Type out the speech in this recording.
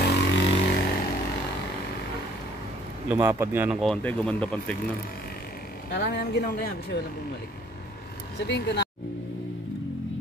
Lumapad nga ng konti, gumanda pang tignan. Marami namin ginawang ganyan kasi walang bumalik. Sabihin ko na.